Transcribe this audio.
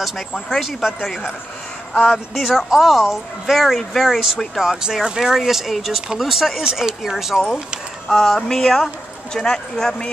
Does make one crazy, but there you have it. These are all very, very sweet dogs. They are various ages. Pelusa is 8 years old. Mia, Jeanette, you have Mia.